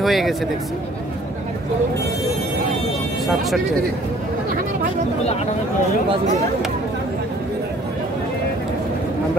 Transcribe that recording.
হয়ে গেছে দেখছি 67,000। আমরা।